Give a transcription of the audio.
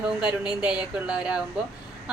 കരുണയും ദയൊക്കെ ഉള്ളവരാകുമ്പോൾ.